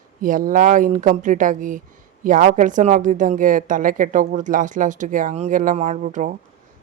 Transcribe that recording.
ಎಲ್ಲ ಇನ್ಕಂಪ್ಲೀಟಾಗಿ ಯಾವ ಕೆಲಸನೂ ಆಗದಿದ್ದಂಗೆ ತಲೆ ಕೆಟ್ಟೋಗ್ಬಿಡ್ತು ಲಾಸ್ಟಿಗೆ, ಹಂಗೆಲ್ಲ ಮಾಡಿಬಿಟ್ರು.